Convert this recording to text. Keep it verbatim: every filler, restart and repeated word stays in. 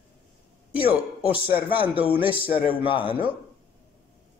Io, osservando un essere umano,